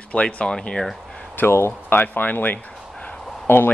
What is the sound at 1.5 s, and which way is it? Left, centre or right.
Speech, left.